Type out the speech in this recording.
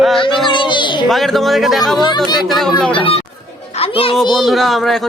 তো বাঘের তোমাদেরকে দেখাবো, তো দেখতে থাকো ব্লগটা। তো বন্ধুরা, আমরা এখন।